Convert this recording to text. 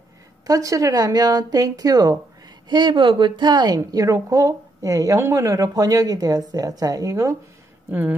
터치를 하면 thank you, have a good time 이렇게 예, 영문으로 번역이 되었어요. 자, 이거.